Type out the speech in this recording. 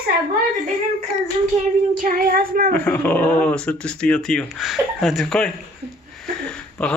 Arkadaşlar, bu arada benim kızım keyfinin hayatına bakıyor. Oo, sırt üstü yatıyor. Hadi koy.